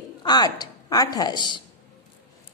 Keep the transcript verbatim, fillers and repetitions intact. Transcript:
আট, আঠাশ।